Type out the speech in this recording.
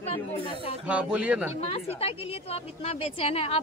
हाँ बोलिए ना। माँ सीता के लिए तो आप इतना बेचैन है, आप।